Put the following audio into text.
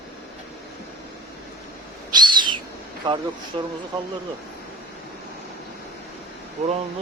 Karga kuşlarımızı kaldırdı. Buranın